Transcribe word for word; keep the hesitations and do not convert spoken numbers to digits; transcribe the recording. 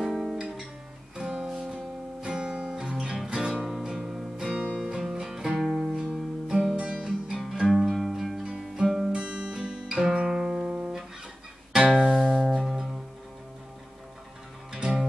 (no speech)